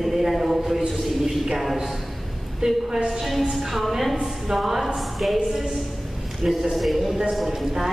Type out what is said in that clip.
Entender al otro y sus significados. Through questions, comments, nods, gazes. Nuestras preguntas, comentarios.